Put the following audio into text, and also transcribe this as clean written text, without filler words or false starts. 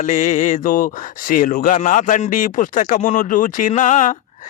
లేదో సేలుగా నా తండ్రి పుస్తకమును చూచినా.